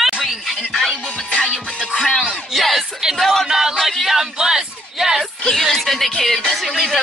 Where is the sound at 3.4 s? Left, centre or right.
Centre.